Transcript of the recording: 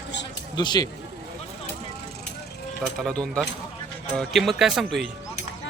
दुशी. दाताला दोन दात. किंमत काय सांगतो याची?